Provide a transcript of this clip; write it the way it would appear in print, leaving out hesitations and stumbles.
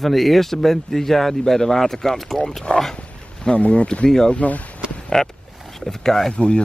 Van de eerste bent dit jaar die bij de waterkant komt. Oh. Nou, moet ik op de knieën ook nog. Hup. Even kijken hoe je